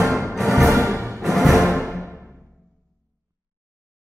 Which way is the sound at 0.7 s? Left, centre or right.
Right.